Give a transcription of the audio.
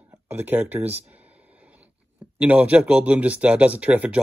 of the characters. You know, Jeff Goldblum just does a terrific job.